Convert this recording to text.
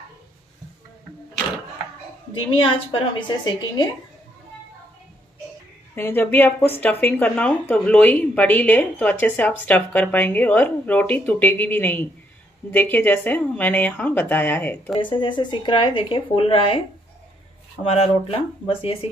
धीमी आंच पर हम इसे सेकेंगे। लेकिन जब भी आपको स्टफिंग करना हो तो लोई बड़ी ले तो अच्छे से आप स्टफ कर पाएंगे और रोटी टूटेगी भी नहीं। देखिए जैसे मैंने यहाँ बताया है। तो जैसे जैसे सिक रहा है, देखिए फूल रहा है हमारा रोटला। बस ये सिक।